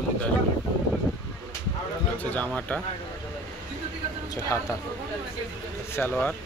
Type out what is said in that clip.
মধ্যে আসবে। হচ্ছে জামাটা, হচ্ছে হাতা, সালোয়ার।